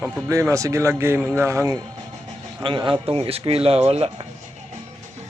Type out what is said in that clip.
Ang problema sige lang game na ang atong eskwela wala.